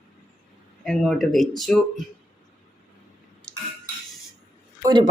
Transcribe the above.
അങ്ങോട്ട് വെച്ചു. ഒരു.